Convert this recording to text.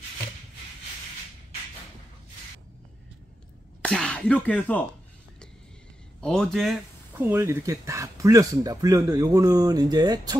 자, 이렇게 해서 어제 콩을 이렇게 다 불렸습니다. 불렸는데 요거는 이제